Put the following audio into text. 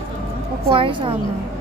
Oh, kuahnya sama.